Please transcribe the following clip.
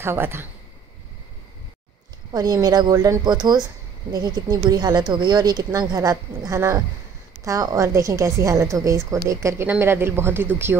हुआ था। और ये मेरा गोल्डन पोथोस, देखिए कितनी बुरी हालत हो गई और ये कितना घना था और देखें कैसी हालत हो गई। इसको देख करके ना मेरा दिल बहुत ही दुखी हो।